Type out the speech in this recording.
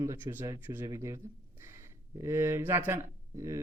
Da çözebilirdim. Zaten.